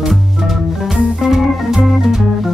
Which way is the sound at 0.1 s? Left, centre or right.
Centre.